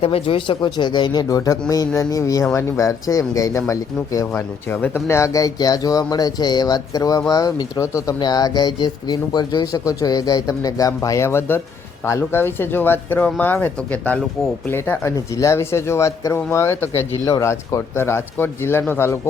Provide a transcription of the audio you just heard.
તમે જોઈ શકો છો, એ ગાયને દોઢક મહિનાની વિહાવાની બહાર છે એમ ગાયના માલિકનું કહેવાનું છે. હવે તમને આ ગાય ક્યાં જોવા મળે છે એ વાત કરવામાં આવે મિત્રો, તો તમને આ ગાય જે સ્ક્રીન ઉપર જોઈ શકો છો એ ગાય તમને ગામ ભાયાવદર, તાલુકા વિશે જો વાત કરવામાં આવે તો કે તાલુકો ઉપલેટા અને જિલ્લા વિશે જો વાત કરવામાં આવે તો કે જિલ્લો રાજકોટ. તો રાજકોટ જિલ્લાનો તાલુકો.